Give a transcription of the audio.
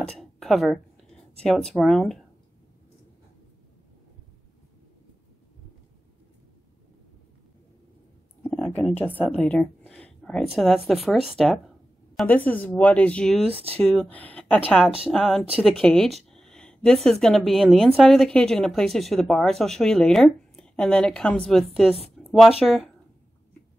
Cover. See how it's round? I can adjust that later. All right, so that's the first step. Now this is what is used to attach to the cage. This is going to be in the inside of the cage. You're going to place it through the bars. I'll show you later. And then it comes with this washer.